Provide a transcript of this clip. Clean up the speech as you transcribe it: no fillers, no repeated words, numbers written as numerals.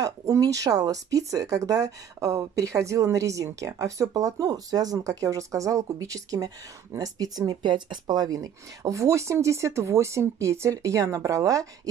Уменьшала спицы, когда переходила на резинки. А все полотно связано, как я уже сказала, кубическими спицами 5,5. 88 петель я набрала.